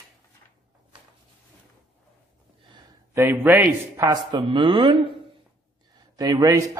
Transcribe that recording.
They raced past the moon. They raced